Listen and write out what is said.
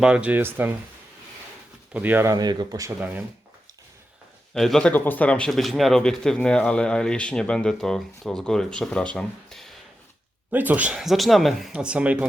Bardziej jestem podjarany jego posiadaniem. Dlatego postaram się być w miarę obiektywny, ale jeśli nie będę, to z góry przepraszam. No i cóż, zaczynamy od samej.